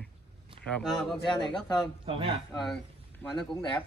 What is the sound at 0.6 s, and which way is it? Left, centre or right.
Speech, centre.